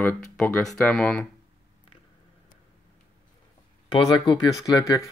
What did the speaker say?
Nawet Pogostemon. Po zakupie w sklepie